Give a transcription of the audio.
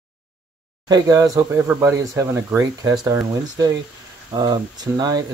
Hey guys, hope everybody is having a great Cast Iron Wednesday. Tonight